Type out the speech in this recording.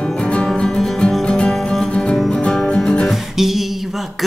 Iba.